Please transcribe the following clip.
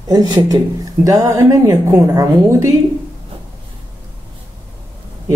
الشكل دائما يكون عمودي.